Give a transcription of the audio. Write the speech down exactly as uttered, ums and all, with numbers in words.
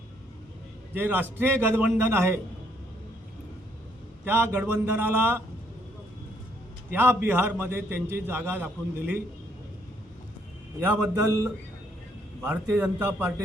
जे राष्ट्रीय गठबंधन आहे, त्या गठबंधनाला त्या बिहारमध्ये त्यांची जागा दाखवून दिली. याबद्दल भारतीय जनता पार्टी.